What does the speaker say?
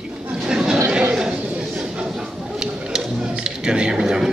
Gotta hammer that one.